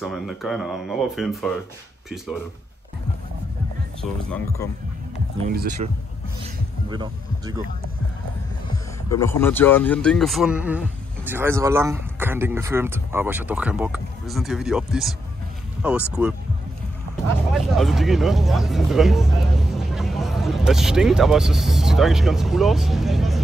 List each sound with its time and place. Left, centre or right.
0.0 s speech: centre
5.5 s speech: right
6.9 s speech: centre
9.1 s speech: centre
17.5 s speech: centre